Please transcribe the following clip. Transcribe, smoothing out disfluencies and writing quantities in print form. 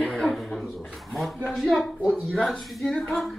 Yardımcınız olsun. Makyaj yap, o iğrenç sütyeni tak.